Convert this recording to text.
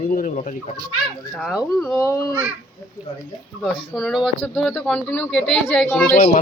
ধরে লটারি কাটে? তাও ও 10-15 বছর ধরে তো কন্টিনিউ কেটেই যায় কম বেশি।